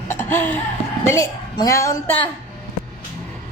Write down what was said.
Dali, mga unta.